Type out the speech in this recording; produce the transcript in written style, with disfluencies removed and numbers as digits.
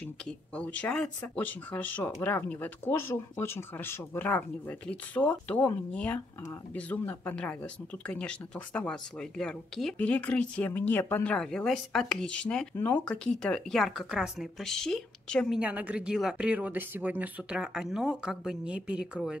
Получается, очень хорошо выравнивает кожу, очень хорошо выравнивает лицо, то мне безумно понравилось. Ну, тут, конечно, толстоват слой для руки. Перекрытие мне понравилось, отличное, но какие-то ярко-красные прыщи, чем меня наградила природа сегодня с утра, оно как бы не перекроет.